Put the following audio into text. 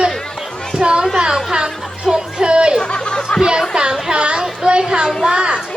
พร้อมกล่าวคำชมเชย เพียง3 ครั้งด้วยคำว่า